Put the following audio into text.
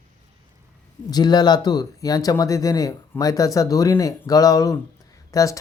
जिल्हा लातूर यांच्या मदतीने मैताचा दोरीने गळा आवळून त्यास.